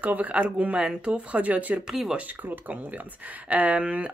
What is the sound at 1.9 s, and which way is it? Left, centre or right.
Speech, centre.